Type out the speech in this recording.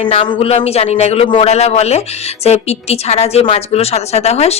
নামগুলো আমি জানি না, এগুলো মোরালা বলে, সে পিত্তি ছাড়া যে মাছগুলো সাদা সাদা হয়।